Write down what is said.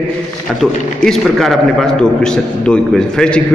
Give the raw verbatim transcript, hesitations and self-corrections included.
तो इस प्रकार अपने पास दो क्वेश्चन, दो इक्वेशन, फर्स्ट।